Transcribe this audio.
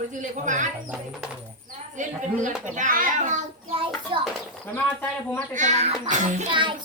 ซื้อเลขพ่อบาท เล่นเป็นเดือนเป็นดาวแล้ว มามาใช่แล้วผมมาแต่ตลาดนั่น